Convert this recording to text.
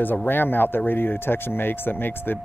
There's a ram mount that Radiodetection makes that makes the